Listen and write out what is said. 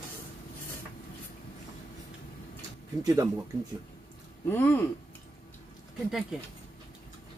김치다 먹어, 김치. 괜찮지?